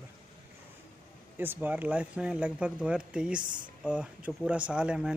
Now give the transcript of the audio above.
इस बार लाइफ में लगभग 2023 जो पूरा साल है, मैंने।